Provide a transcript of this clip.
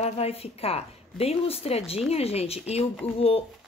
Ela vai ficar bem lustradinha, gente, e o